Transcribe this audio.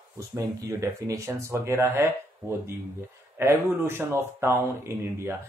उसमें इनकी जो डेफिनेशंस वगैरह है वो दी हुई है। Evolution of town in India.